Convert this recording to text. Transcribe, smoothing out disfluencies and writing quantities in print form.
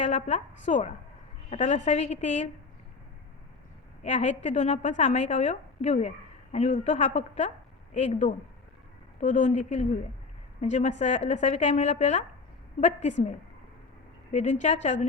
आला आपला 16. आता लसावी किती येईल? हे आहेत ते दोन आपण सामायिक अवयव घेऊया आणि उरतो हा फक्त 1 2, तो 2 देखील घेऊया. म्हणजे लसावी काय मिळेल आपल्याला? 32 मिळेल. बेदून 4, 4 2.